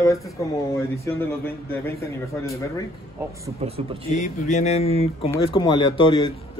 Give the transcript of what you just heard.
Esta es como edición de los 20 aniversario de Bearbrick. Oh, súper, súper chido. Y pues vienen como, es como aleatorio.